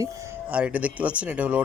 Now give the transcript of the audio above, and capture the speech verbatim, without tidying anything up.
আর এটা দেখতে পাচ্ছেন, এটা হলো।